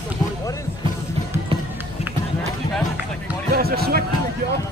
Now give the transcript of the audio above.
What is this? Yo, it's a sweat.